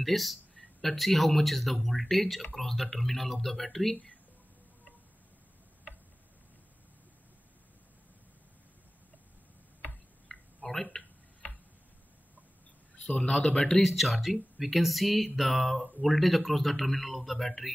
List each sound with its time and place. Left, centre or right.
0.0 s speech: centre
10.2 s a sound: left
10.7 s tick-tock: centre
13.2 s speech: centre